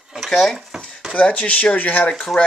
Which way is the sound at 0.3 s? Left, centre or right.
Centre.